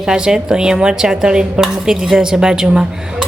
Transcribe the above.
છે. તો અહીંયા મરચાં તળીને પણ મૂકી દીધા છે બાજુમાં.